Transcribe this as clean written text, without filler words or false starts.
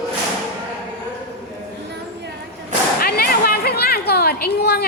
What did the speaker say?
อันนั้นอะวางข้างล่างก่อน ไอ้งวง